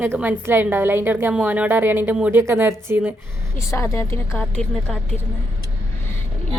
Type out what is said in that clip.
നിങ്ങൾക്ക് മനസ്സിലായിണ്ടാവില്ല. അതിന്റെ ഇടയ്ക്ക് ഞാൻ മോനോട് അറിയണം എന്റെ മുടിയൊക്കെ നരച്ചീന്ന്. ഈ സാധനത്തിന് കാത്തിരുന്ന് കാത്തിരുന്ന്.